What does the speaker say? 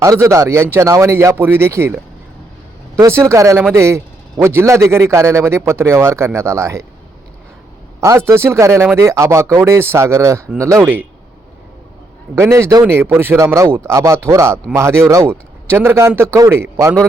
अर्जदार यांच्या नावाने यापूर्वी देखील तहसील कार्यालयामध्ये व जिल्हाधिकारी कार्यालयामध्ये पत्रव्यवहार करण्यात आला आहे. आज तहसील कार्यालयामध्ये आबा कवडे, सागर नलवडे, गणेश दवणे, परशुराम राऊत, आबा थोरात, महादेव राऊत, चंद्रकांत कवडे, पांडुरंग.